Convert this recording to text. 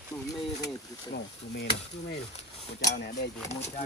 នោះមេទេ នោះទូមេនោះ ទូមេនោះ កូនចៅនេះដេកមួយ។